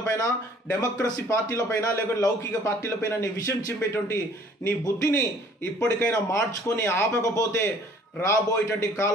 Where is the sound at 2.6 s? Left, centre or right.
Left.